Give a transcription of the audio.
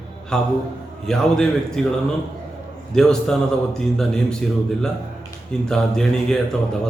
ಹಾಗೂ ಯಾವುದೇ ವ್ಯಕ್ತಿಗಳನ್ನು ದೇವಸ್ಥಾನದ ವತಿಯಿಂದ ನೇಮಿಸಿರುವುದಿಲ್ಲ. ಇಂತಹ ದೇಣಿಗೆ ಅಥವಾ.